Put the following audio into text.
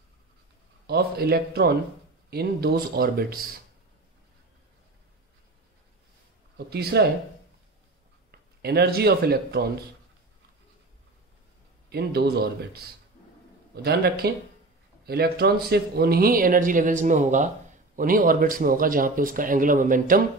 of electron in those orbits. और तीसरा है energy of electrons in those orbits. और ध्यान रखें, इलेक्ट्रॉन सिर्फ उन्हीं एनर्जी लेवल्स में होगा, उन्हीं ऑर्बिट्स में होगा जहां पे उसका एंगुलर मोमेंटम।